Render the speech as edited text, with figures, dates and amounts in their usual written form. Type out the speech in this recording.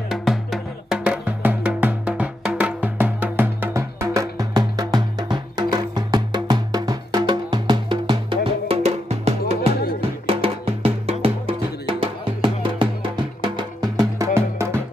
(no speech)